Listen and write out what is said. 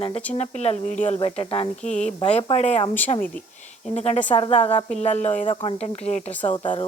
అంటే చిన్నపిల్లలు వీడియోలు పెట్టడానికి భయపడే అంశం ఇది. ఎందుకంటే సరదాగా పిల్లల్లో ఏదో కంటెంట్ క్రియేటర్స్ అవుతారు.